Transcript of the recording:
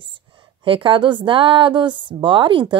Recados dados, bora então!